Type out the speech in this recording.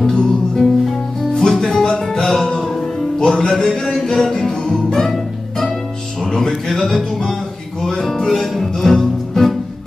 Fuiste espantado por la negra ingratitud. Solo me queda de tu mágico esplendor.